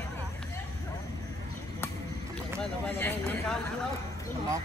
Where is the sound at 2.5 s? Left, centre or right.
Centre.